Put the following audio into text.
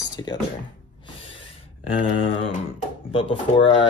Together. But before I